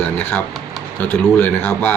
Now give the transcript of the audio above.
นะครับ เราจะรู้เลยนะครับว่า